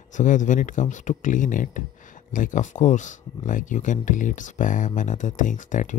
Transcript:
So guys, when it comes to clean it, like of course, like you can delete spam and other things that you